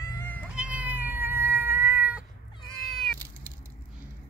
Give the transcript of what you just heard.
(no speech)